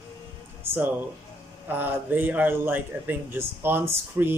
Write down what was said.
So they are like, I think, just on screen.